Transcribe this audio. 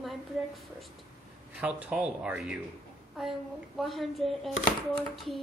My breakfast. How tall are you? I am 140.